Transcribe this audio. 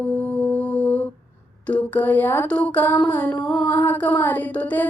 तुकया तुका म्हणू हाक मारितो ते.